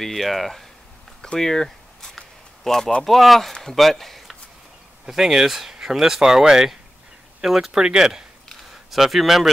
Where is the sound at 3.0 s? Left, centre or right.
Centre.